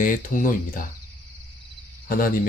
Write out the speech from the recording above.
통로입니다. 하나님의